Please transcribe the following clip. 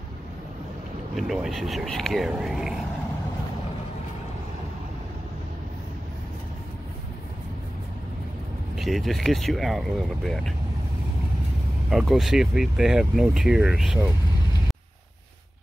The noises are scary. See, it just gets you out a little bit. I'll go see if they have no tears soap.